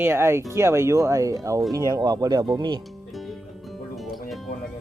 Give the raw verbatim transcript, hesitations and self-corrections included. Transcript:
นี่ไอ้เคลียร์ไปอยู่ไอ้เอาอีหยังออกบ่แล้วบ่มี บ่รู้ว่ามันจะทนแล้ว